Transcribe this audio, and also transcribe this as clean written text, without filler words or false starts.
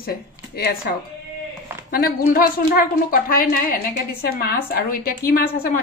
এয়া চাওক, মানে গোন্ধ চোন্ধৰ কোনো কথাই নাই, এনেকে দিছে মাছ। আৰু এতিয়া কি মাছ আছে মই।